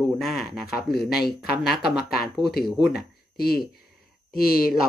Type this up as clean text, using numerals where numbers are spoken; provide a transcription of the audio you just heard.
ลูน่านะครับ หรือในคณะกรรมการผู้ถือหุ้นอ่ะที่เรา